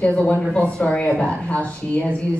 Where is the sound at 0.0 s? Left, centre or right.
Left.